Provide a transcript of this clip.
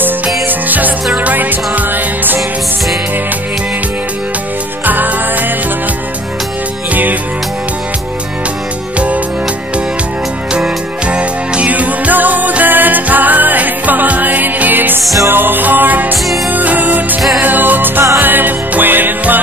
Is just the right time to say I love you. You know that I find it so hard to tell time when my